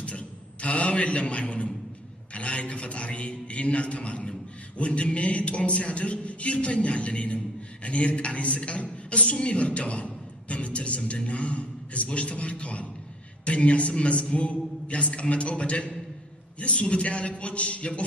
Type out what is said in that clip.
ተው የለም አይሆንም፣ ከላይ ከፈጣሪ ይህን አልተማርንም። ወንድሜ ጦም ሲያድር ይርበኛል እኔንም፣ እኔ እርቃኔን ስቀር እሱም ይበርደዋል በምትል ዝምድና ህዝቦች ተባርከዋል። በእኛ ስም መዝግቦ ያስቀመጠው በደል የእሱ ብጤ አለቆች።